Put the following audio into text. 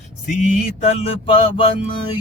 शीतल पवन।